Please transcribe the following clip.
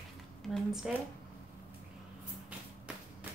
Wednesday.